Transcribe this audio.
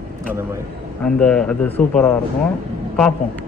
அந்த மாதிரி. அது சூப்பராக இருக்கும். பார்ப்போம்.